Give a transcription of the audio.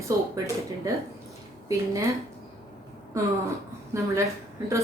Soap എടുത്തിട്ടുണ്ട്. പിന്നെ നമ്മളെ ഡ്രസ്സ്.